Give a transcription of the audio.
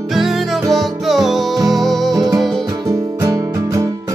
D'une rencontre.